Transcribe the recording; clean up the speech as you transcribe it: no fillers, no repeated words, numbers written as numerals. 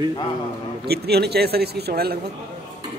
कितनी होनी चाहिए सर इसकी चौड़ाई लगभग?